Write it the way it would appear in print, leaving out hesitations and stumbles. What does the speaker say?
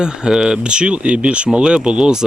бджіл і більш мале було.